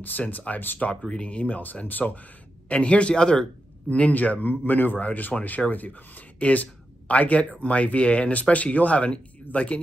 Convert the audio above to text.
Since I've stopped reading emails. And here's the other ninja maneuver I just want to share with you is I get my VA, and especially you'll have an